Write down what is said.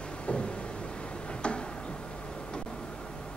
(no speech)